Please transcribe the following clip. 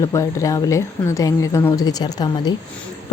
എളുപ്പമായിട്ട് രാവിലെ ഒന്ന് തേങ്ങയൊക്കെ ഒന്ന് ഒതുക്കി ചേർത്താൽ മതി.